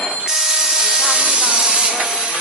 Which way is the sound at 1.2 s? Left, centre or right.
Right.